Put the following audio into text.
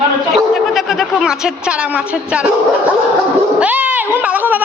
দেখো দেখো দেখো, মাছের চারা, মাছের চারা। এই, ও বাবা গো বাবা।